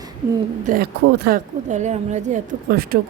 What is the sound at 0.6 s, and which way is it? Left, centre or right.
A woman's voice, right.